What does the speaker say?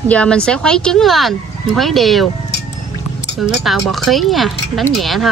Giờ mình sẽ khuấy trứng lên, mình khuấy đều, đừng có tạo bọt khí nha, đánh nhẹ thôi.